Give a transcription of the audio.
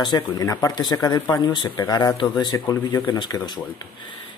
Seco, en la parte seca del paño se pegará todo ese polvillo que nos quedó suelto.